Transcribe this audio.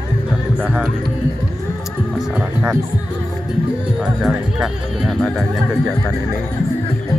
Mudah-mudahan masyarakat Majalengka dengan adanya kegiatan ini.